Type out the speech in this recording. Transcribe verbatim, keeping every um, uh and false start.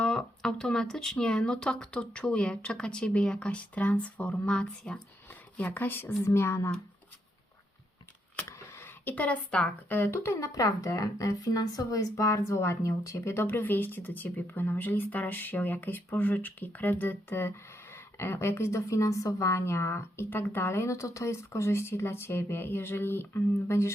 Automatycznie, no tak to czuję, czeka Ciebie jakaś transformacja, jakaś zmiana. I teraz tak, tutaj naprawdę finansowo jest bardzo ładnie u Ciebie, dobre wieści do Ciebie płyną. Jeżeli starasz się o jakieś pożyczki, kredyty, o jakieś dofinansowania i tak dalej, no to to jest w korzyści dla Ciebie. Jeżeli będziesz